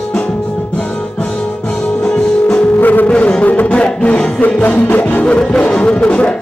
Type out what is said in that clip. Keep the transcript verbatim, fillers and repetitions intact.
Wait a minute, hold the rap, you ain't say nothing yet. Wait a minute, hold the rap.